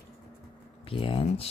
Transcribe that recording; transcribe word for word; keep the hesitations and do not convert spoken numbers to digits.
pięć.